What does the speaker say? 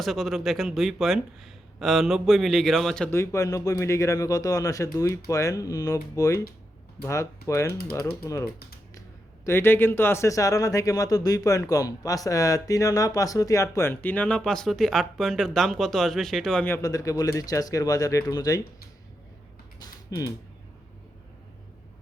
আছে কতটুকু দেখেন, 2.90 মিলিগ্রাম। আচ্ছা, 2.90 মিলিগ্রামে কত আনা আসে? 2.90 ভাগ 0.12 15। তো এটাই কিন্তু আছে 4 আনা থেকে মাত্র 2 পয়েন্ট কম, 3 আনা 5 রতি 8 পয়েন্ট। 3 আনা 5 রতি 8 পয়েন্টের দাম কত আসবে সেটাও আমি আপনাদেরকে বলে দিচ্ছি আজকের বাজার রেট অনুযায়ী।